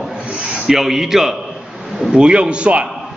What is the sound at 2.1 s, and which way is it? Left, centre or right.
Speech, centre.